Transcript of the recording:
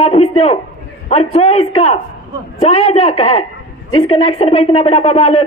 वापिस दो। और जो इसका जायज हक है, जिस कनेक्शन पे इतना बड़ा बवाल।